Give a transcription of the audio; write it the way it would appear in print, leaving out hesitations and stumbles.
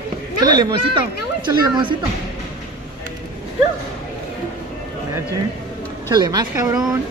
Échale limoncito, échale limoncito. Échale más, cabrón.